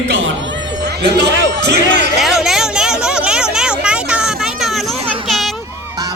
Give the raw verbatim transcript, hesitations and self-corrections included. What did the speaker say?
ก่อน แล้วก็ขึ้นมา เร็วเร็วเร็วลูกเร็วเร็วไปต่อไปต่อลูกมันเก่ง ตาม